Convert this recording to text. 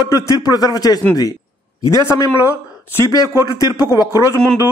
Court తీర్పు reserve చేసింది. ఇదే సమయంలో సిబిఐ కోర్టు తీర్పుకు ఒక్కరోజు ముందు.